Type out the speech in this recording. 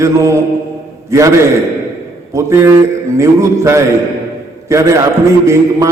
જ્યારે પોતે નિવૃત્ત થાય ત્યારે આપણી બેંકમાં.